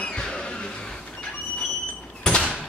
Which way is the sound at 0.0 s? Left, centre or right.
Centre.